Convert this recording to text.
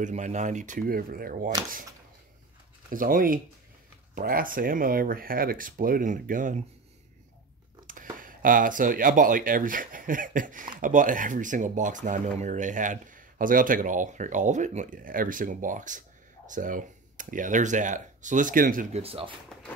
My 92 over there once. It's the only brass ammo I ever had explode in the gun. So yeah, I bought like every I bought every single box 9mm they had. I was like, I'll take it all, all of it, every single box. So yeah, there's that. So let's get into the good stuff.